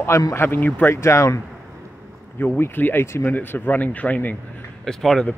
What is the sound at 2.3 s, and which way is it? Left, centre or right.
Speech, left.